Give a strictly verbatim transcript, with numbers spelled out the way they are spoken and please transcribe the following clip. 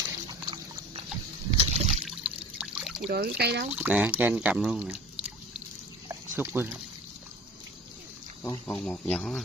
Rồi cái cây đâu? Nè, cây anh cầm luôn nè. Xúc quá đó. Có con một nhỏ.